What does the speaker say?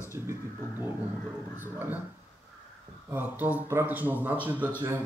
Će biti pod dualnom modelu obrazovanja. To praktično znači da će